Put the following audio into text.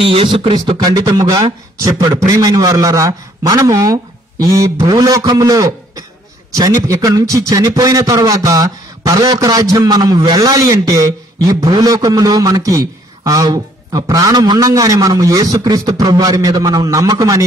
యేసుక్రీస్తు ఖండితముగా చెప్పాడు. ప్రియమైన వారులారా, మనము ఈ భూలోకములో ఇక్కడ నుంచి చనిపోయిన తర్వాత పరలోక రాజ్యం మనం వెళ్ళాలి అంటే ఈ భూలోకములో మనకి ఆ ప్రాణం ఉండంగానే మనము యేసుక్రీస్తు ప్రభువారి మీద మనం నమ్మకం అనేది.